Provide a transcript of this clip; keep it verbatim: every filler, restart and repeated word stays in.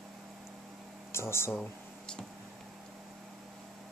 It's also